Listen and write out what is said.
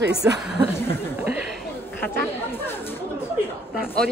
있어. 가자. 나 어디?